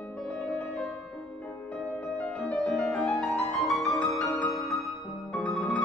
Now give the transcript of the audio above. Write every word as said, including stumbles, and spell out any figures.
(no speech)